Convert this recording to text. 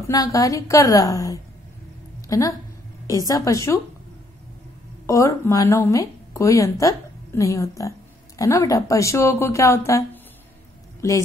अपना कार्य कर रहा है ना। ऐसा पशु और मानव में कोई अंतर नहीं होता है, है ना बेटा। पशुओं को क्या होता है?